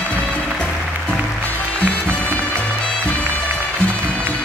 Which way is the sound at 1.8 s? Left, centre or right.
Left.